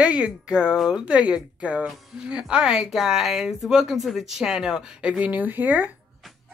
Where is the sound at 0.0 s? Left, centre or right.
Centre.